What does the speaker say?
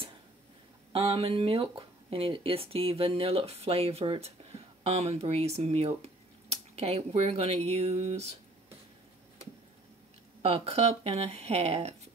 Almond milk, and it is the vanilla flavored Almond Breeze milk. Okay, we're going to use a cup and a half.